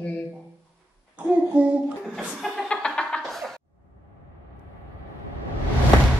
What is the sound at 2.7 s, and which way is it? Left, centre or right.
Music, centre.